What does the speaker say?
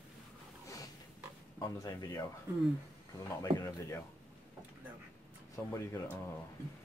On the same video. Because I'm not making a video. No. Somebody's gonna. Oh.